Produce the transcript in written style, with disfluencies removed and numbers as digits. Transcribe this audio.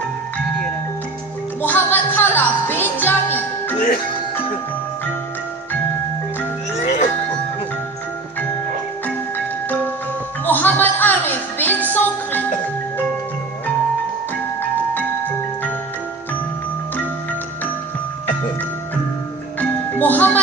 Muhammad Khalaf bin Jami. Muhammad Arif bin Sokri. Muhammad.